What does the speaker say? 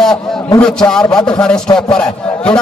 موہرے چار ودھ کھانے سٹاپر اے۔ کیہڑا؟